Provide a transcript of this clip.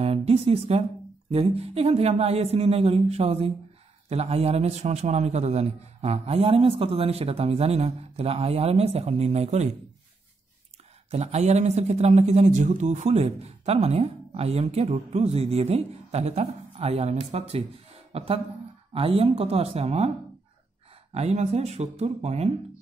DC square. এখান থেকে আমরা আইএসি নির্ণয় করি সহজেই। তাহলে আইআরএমএস সমান সমান আমি কত জানি? আইআরএমএস কত জানি সেটা তো আমি জানি না, তাহলে আইআরএমএস এখন নির্ণয় করি। তাহলে আইআরএমএস এর ক্ষেত্রে আমরা কি জানি, যেহেতু ফুল ওয়েভ তার মানে আইএমকে √2 যদি দিয়ে দেই তাহলে তার আইআরএমএস পাচ্ছি। অর্থাৎ আইএম কত আসছে আমার, আইএম আছে 70.